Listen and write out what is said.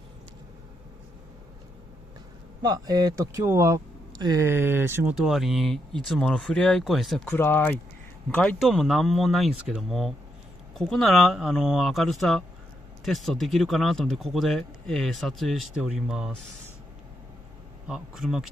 まあ、今日は、仕事終わりにいつものふれあい公園ですね。暗い。街灯も何もないんですけども、ここなら、明るさテストできるかなと思って、ここで、撮影しております。あ、車来